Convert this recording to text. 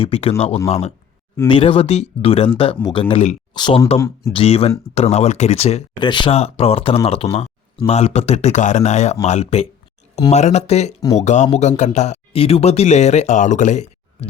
പ്പിക്കുന്ന ഒന്നാണ്. നിരവധി ദുരന്ത മുഖങ്ങളിൽ സ്വന്തം ജീവൻ തൃണവൽക്കരിച്ച് രക്ഷാപ്രവർത്തനം നടത്തുന്ന 48-കാരനായ മാൽപെ മരണത്തെ മുഖാമുഖം കണ്ട 20-ലേറെ ആളുകളെ.